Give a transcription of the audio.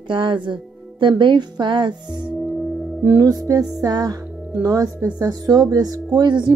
Casa também faz nós pensar sobre as coisas.